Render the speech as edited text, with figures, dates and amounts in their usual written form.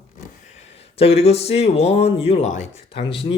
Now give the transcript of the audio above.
자, 그리고 see one you like. 당신이